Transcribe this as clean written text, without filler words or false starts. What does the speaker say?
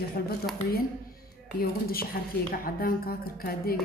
Xulbada qoyan iyo ukunta shaxarkeyga cadaanka, karkaadeega.